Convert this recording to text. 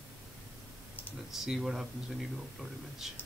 Let's see what happens when you do upload image.